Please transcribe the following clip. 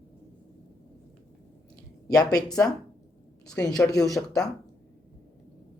या पेजचा स्क्रीनशॉट घेऊ शकता.